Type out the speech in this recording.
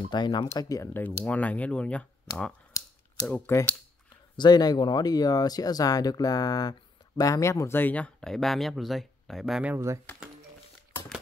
Tay nắm cách điện đầy đủ ngon lành hết luôn nhá. Đó, rất ok. Dây này của nó thì sẽ dài được là 3 mét một giây nhá. Đấy, 3 mét một giây. Đấy, 3 mét một giây.